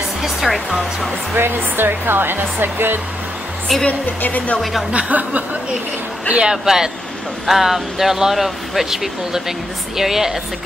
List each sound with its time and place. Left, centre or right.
0.2 s speech: centre
1.3 s speech: right
4.2 s speech: left
4.9 s chuckle: right
6.3 s speech: centre